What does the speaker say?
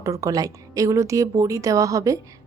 মটর কলাই, এগুলো দিয়ে বড়ি দেওয়া হবে।